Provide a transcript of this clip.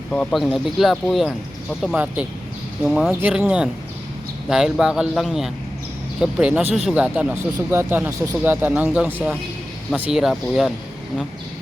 So kapag nabigla po yan, automatic, yung mga gear niyan, dahil bakal lang yan, syempre nasusugatan, nasusugatan, nasusugatan hanggang sa masira po yan, no?